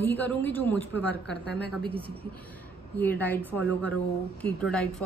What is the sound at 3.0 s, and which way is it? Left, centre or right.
A woman's voice, centre.